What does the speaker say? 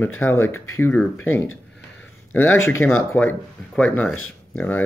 Metallic pewter paint. And it actually came out quite, quite nice. And I